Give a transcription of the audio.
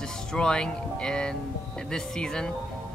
Destroying in this season.